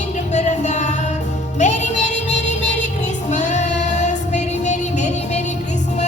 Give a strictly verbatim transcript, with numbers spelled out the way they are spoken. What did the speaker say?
இன்று பிறந்தார். Merry merry merry merry Christmas, merry merry merry merry Christmas.